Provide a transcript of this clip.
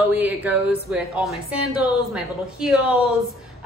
It goes with all my sandals, my little heels.